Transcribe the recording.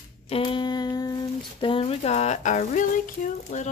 And then we got our really cute little